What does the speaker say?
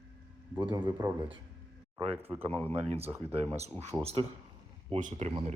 Будемо виправляти. Проект виконали на лінзах від АМС у шостих. Ось отриманий.